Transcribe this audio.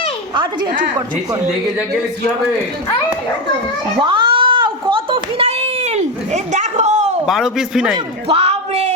আচ্ছা ঠিক আছে, চুপ কর, চুপ কর। লেগে যা গেলে কি হবে? ওয়াও, কত ফিনাইল! এই দেখো, 12 piece phenyl. বাপরে।